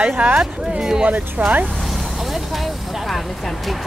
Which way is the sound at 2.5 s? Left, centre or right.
Centre.